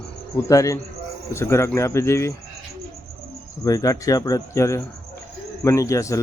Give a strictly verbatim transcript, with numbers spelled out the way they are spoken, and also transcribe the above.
ઉતારીને પછી ગ્રાહકને આપી દેવી. તો ભાઈ, ગાંઠિયા આપણે અત્યારે બની ગયા છે.